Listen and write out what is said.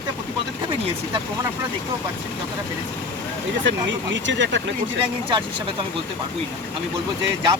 প্রতি পদক্ষেপে নিয়েছি, তার প্রমাণ আপনারা দেখতেও পাচ্ছেন যতটা পেরেছি। এই যে স্যার, নিচে যে একটা engineering in charge হিসাবে তো আমি বলতে পারবোই না। আমি বলবো যে যা